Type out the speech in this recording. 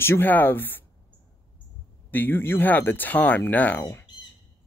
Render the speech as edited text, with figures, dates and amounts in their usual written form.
You have the time now.